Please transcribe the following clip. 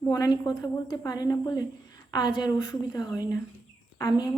বনানী কথা বলতে পারে না বলে আজ আর অসুবিধা হয় না। আমি।